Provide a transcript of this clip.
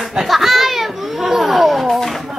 But I have more.